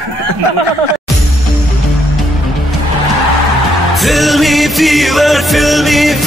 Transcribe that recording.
Filmy fever, filmy.